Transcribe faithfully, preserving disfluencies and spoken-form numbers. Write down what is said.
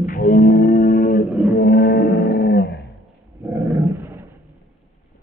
(no speech)